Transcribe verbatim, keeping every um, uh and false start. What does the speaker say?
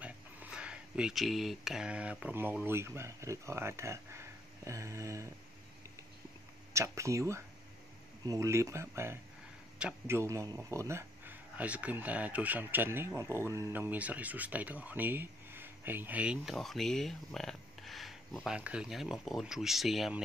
បាទវាជាការប្រមូលលុយបាទឬក៏អាចថាអឺចាប់ភ្ញៀវមូលៀបបាទចាប់យកមកបងប្អូនណាហើយសង្ឃឹមថាចូលឆ្នាំចិននេះបងប្អូននឹងមានសិរីសួស្តីទាំងអស់គ្នាហេងហេងទាំងអស់គ្នាបាទបើបានឃើញហើយបងប្អូនជួយ share។